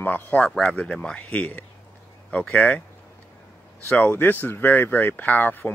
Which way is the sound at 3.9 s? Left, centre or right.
Left.